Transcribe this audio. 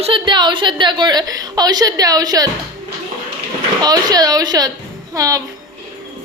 औषध द्या, औषध द्या, औषध द्या, औषध, औषध, औषध. हां.